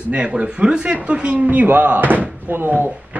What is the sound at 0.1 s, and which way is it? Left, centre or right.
A man's voice, right.